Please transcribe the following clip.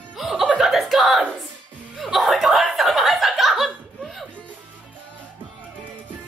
Oh my god, there's guns! Oh my god, it's a gun!